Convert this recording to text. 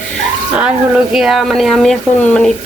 আর হলো গিয়া মানে আমি এখন মানে।